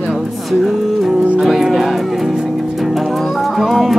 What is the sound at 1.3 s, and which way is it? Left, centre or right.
Music, centre.